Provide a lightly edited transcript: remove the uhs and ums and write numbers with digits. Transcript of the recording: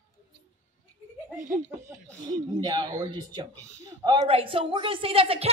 No, we're just joking. All right, so we're going to say that's a cat.